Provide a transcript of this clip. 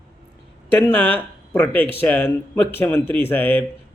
त्यांना प्रोटेक्शन मुख्यमंत्री साहेब.